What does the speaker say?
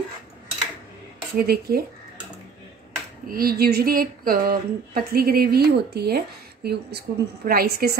ये देखिए, ये यूजुअली एक पतली ग्रेवी ही होती है। इसको राइस के साथ।